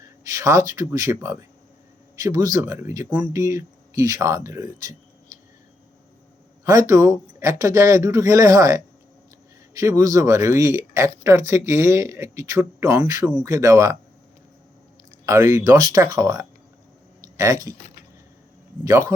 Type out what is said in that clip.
স্বাদটুকু সে পাবে, সে বুঝতে পারবে যে কোনটির কী স্বাদ রয়েছে। হয়তো একটা জায়গায় দুটো খেলে হয়, সে বুঝতে পারে ওই একটার থেকে একটি ছোট্ট অংশ মুখে দেওয়া আর ওই 10টা খাওয়া একই। যখন।